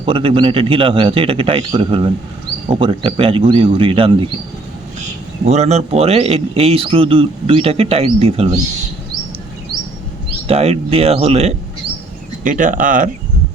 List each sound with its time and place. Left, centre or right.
0.0 s a man's voice: right
5.5 s a man's voice: right
10.5 s a man's voice: right